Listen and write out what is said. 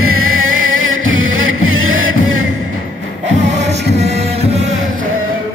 Türk milletim, aşkını.